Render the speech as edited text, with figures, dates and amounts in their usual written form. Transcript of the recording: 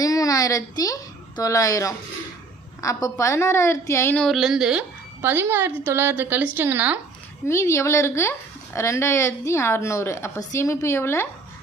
13,900. அப்போ 16,500லேருந்து 13,900 கழிச்சிட்டிங்கன்னா மீதி எவ்வளோ இருக்குது? 2,600. அப்போ சேமிப்பு எவ்வளோ?